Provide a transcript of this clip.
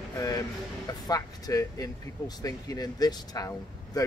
A factor in people's thinking in this town, though.